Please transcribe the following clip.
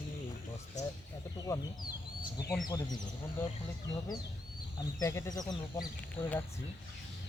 এই বস্তায় এতটুকু আমি রোপণ করে দিব। রোপণ দেওয়ার ফলে কী হবে, আমি প্যাকেটে যখন রোপণ করে রাখছি।